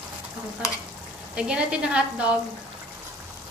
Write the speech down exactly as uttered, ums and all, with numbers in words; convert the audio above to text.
Lagyan natin ng hotdog.